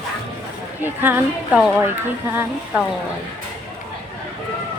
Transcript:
ขี้ค้านต่อยขี้ค้านต่อย